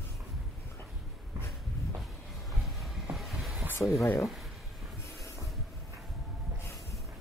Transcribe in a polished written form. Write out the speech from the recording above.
遅いわよ。